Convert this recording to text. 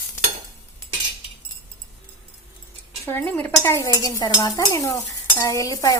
చూడండి, మిరపకాయలు వేగిన తర్వాత నేను ఎల్లిపాయ